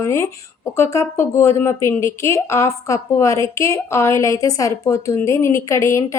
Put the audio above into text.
ఒక కప్పు గోధుమ పిండికి హాఫ్ కప్పు వరకు ఆయిల్ అయితే సరిపోతుంది. నేను ఇక్కడ.